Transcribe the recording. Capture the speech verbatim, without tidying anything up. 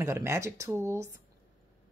I go to Magic Tools.